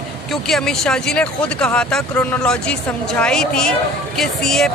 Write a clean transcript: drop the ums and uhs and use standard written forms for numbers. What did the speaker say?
क्योंकि अमित शाह जी ने खुद कहा था, क्रोनोलॉजी समझाई थी कि सीए।